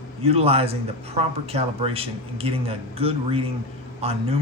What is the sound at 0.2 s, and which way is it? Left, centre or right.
A man's voice, centre.